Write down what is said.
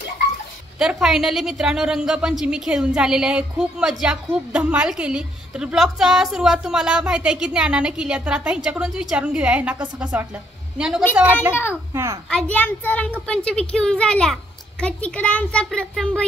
तर फायनली मित्रांनो, रंगपंचमी खेळून झालेली आहे. खूप मजा, खूप धमाल केली. तर ब्लॉगचा सुरुवात तुम्हाला माहित आहे की ज्ञानाने केली आहे, तर आता ह्यांच्याकडूनच विचारून घेऊया ना कसं कसं वाटलं. ज्ञानू, कसं वाटलं? हा. आधी आमचा रंगपंचमी खेळून झाल्या का तिकडं आमचा प्रथम.